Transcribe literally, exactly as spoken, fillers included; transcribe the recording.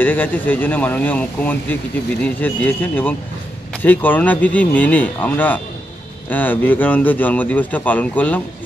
বেড়ে গেছে, সেই জন্য মাননীয় মুখ্যমন্ত্রী কিছু বিধিনিষেধ দিয়েছেন এবং সেই করোনা বিধি মেনে আমরা বিবেকানন্দ জন্মদিবসটা পালন করলাম।